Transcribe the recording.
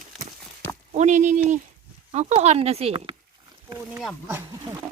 โอ้ นี่ นี่ นี่ เอาก็อ่อนจังสิ ปูเนียม